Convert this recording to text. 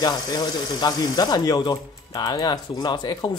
Sẽ hỗ trợ chúng ta ghim rất là nhiều rồi. Đấy nha, súng nó sẽ không.